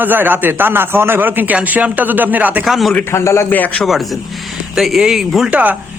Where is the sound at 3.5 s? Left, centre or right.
Left.